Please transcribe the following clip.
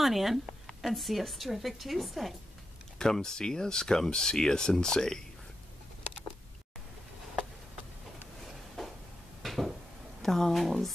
On in and see us Terrific Tuesday. Come see us, come see us and save. Dolls.